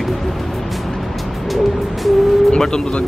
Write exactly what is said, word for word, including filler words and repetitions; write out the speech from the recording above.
Ang bartong.